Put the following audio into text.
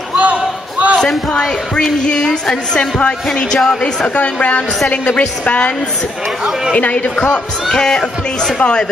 Senpai Bryn Hughes and Senpai Kenny Jarvis are going round selling the wristbands in aid of COPS, Care of Police Survivors.